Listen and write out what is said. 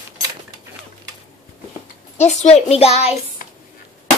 Just wait me, guys.